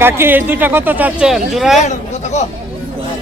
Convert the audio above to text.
কাকি, এই দুইটা কত চাচ্ছেন জোড়া?